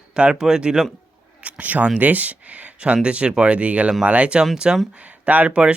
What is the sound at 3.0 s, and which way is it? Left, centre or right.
Speech, right.